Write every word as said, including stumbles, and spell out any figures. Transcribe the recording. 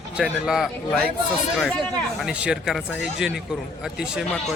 चॅनलला like, subscribe आणि share करायचं आहे, जेणेकरून अतिशय महत्त्वाचे.